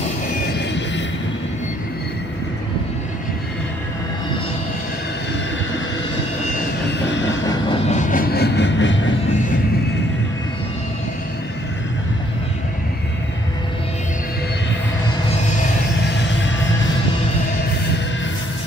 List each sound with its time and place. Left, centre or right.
0.6 s music: left
7.2 s vehicle: left
7.9 s vehicle: left